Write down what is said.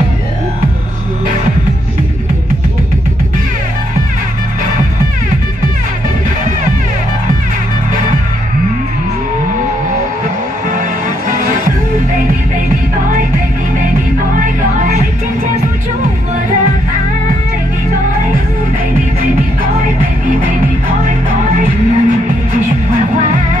Baby baby boy baby baby boy boy，会天天付出我的爱。Baby boy baby baby boy baby baby boy boy，只要你别继续坏坏。